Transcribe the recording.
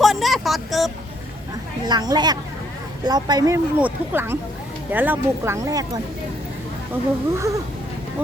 คนได้ถอดเกิบ อ่ะหลังแรก เราไปไม่หมดทุกหลัง เดี๋ยวเราบุกหลังแรกก่อน โอ้โห